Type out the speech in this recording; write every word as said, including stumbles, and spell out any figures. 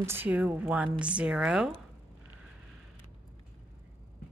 Two one zero.